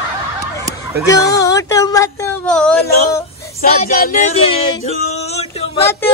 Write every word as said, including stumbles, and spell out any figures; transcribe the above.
झूठ मत बोलो सजन रे, झूठ मत।